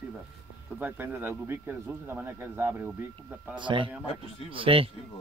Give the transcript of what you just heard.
Tudo vai depender do bico que eles usam, da maneira que eles abrem o bico para lavarem a máquina. É possível, Sim. É possível.